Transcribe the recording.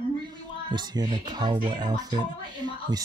We see her in a cowboy outfit. We